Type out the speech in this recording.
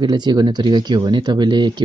यसलाई चेक गर्ने तरिका के हो भने तपाईले के।